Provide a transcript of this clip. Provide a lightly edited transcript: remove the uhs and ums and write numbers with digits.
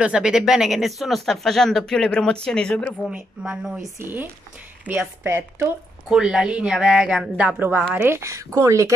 Lo sapete bene che nessuno sta facendo più le promozioni sui profumi, ma noi sì. Vi aspetto con la linea vegan da provare, con le